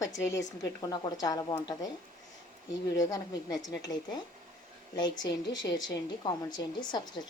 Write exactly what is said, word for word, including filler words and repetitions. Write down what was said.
పచ్చిరొయ్యలు వేసుకుని పెట్టుకున్నా కూడా చాలా బాగుంటుంది. ఈ వీడియో కనుక మీకు నచ్చినట్లయితే లైక్ చేయండి, షేర్ చేయండి, కామెంట్ చేయండి, సబ్స్క్రైబ్.